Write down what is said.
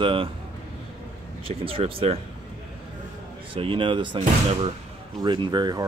Chicken strips there. So you know this thing was never ridden very hard.